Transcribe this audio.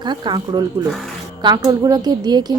কাঁকরোলগুলোকে দিয়ে কিন্তু।